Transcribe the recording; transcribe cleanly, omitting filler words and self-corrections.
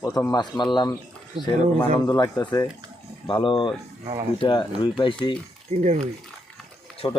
প্রথম মাছ মারলাম, সেরকম আনন্দ লাগতেছে। ভালো দুইটা রুই পাইছি, তিনটা রুই। ছোট।